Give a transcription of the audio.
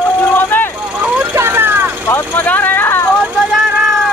झुलवा में बहुत ज्यादा, बहुत मजा आ रहा है, बहुत मजा आ रहा है।